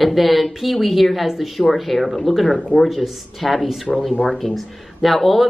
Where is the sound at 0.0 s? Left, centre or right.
Centre.